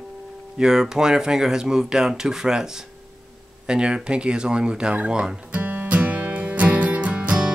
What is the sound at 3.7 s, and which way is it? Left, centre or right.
Speech, centre.